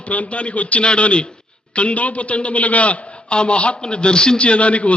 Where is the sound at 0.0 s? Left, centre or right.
Left.